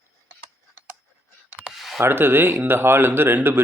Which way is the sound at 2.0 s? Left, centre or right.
Right.